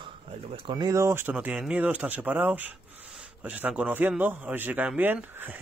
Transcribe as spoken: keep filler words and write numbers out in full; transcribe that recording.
Ahí lo ves con nido, estos no tienen nido, están separados. Pues se están conociendo, a ver si se caen bien.